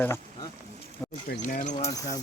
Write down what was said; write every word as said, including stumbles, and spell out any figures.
Pedneru.